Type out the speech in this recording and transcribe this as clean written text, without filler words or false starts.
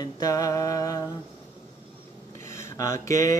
Aquel.